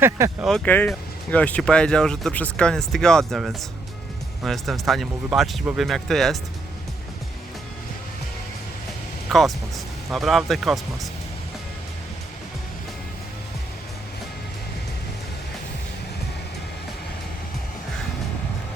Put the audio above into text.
Okej. Gościu powiedział, że to przez koniec tygodnia, więc no jestem w stanie mu wybaczyć, bo wiem, jak to jest. Kosmos. Naprawdę kosmos.